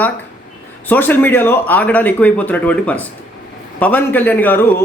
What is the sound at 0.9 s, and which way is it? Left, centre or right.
Speech, centre.